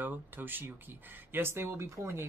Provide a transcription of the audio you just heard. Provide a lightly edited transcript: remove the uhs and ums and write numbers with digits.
Toshiyuki. Yes, they will be pulling a